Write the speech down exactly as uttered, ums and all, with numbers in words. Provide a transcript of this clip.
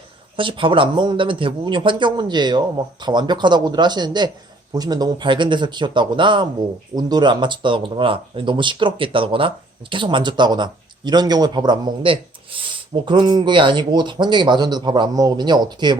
사실 밥을 안 먹는다면 대부분이 환경 문제예요. 막 다 완벽하다고들 하시는데 보시면 너무 밝은 데서 키웠다거나 뭐 온도를 안 맞췄다거나 너무 시끄럽게 했다거나 계속 만졌다거나 이런 경우에 밥을 안 먹는데, 뭐 그런 게 아니고 다 환경이 맞았는데도 밥을 안 먹으면요, 어떻게.